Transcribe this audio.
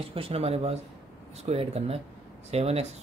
Next question हमारे पास, इसको add करना है 7x।